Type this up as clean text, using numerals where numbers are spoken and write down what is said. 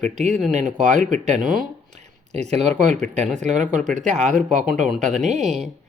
పెట్టి నేను కాయిల్ పెట్టాను, సిల్వర్ కాయిల్ పెట్టాను. సిల్వర్ కాయిల్ పెడితే ఆవిరి పోకుండా ఉంటుందని.